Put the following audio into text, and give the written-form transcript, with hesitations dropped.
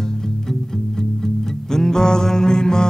Been bothering me my